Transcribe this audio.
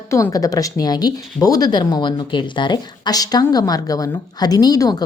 10 ಅಂಕದ ಪ್ರಶ್ನೆಯಾಗಿ ಬೌದ್ಧ ಧರ್ಮವನ್ನು ಕೇಳ್ತಾರೆ. ಅಷ್ಟಾಂಗ ಮಾರ್ಗವನ್ನು 15 ಅಂಕ.